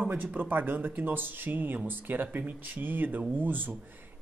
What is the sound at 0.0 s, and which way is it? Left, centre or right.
Speech, right.